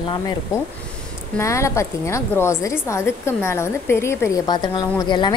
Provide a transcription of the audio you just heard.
எல்லாமே இருக்கும். மேலே பார்த்தீங்கன்னா க்ராசரிஸ், அதுக்கு மேலே வந்து பெரிய பெரிய பாத்திரங்கள் உங்களுக்கு எல்லாமே.